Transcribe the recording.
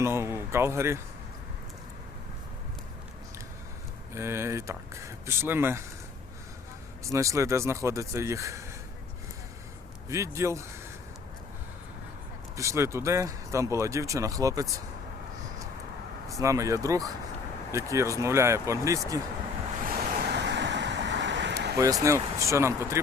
У Калгарі. І так, пішли ми, знайшли, де знаходиться їх відділ. Пішли туди, там була дівчина, хлопець. З нами є друг, який розмовляє по-англійськи. Пояснив, що нам потрібно.